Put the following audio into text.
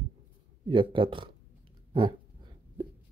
Il y a 4, 1.